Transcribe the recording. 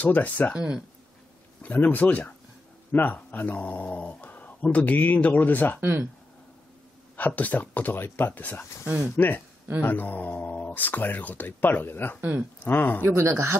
そうだしさ、何でもそうじゃん。なあ、ほんとギリギリのところでさ、ハッとしたことがいっぱいあってさ、ね、救われることいっぱいあるわけだな。よくなんか、ハ